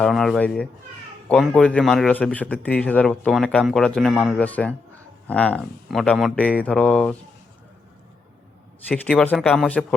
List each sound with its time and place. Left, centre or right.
0.0 s a man's voice: centre
8.9 s a man's voice: centre